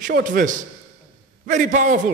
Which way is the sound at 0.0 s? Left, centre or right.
Right.